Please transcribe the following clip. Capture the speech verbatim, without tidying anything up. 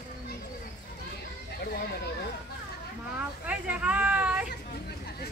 মা, এই যে হাই।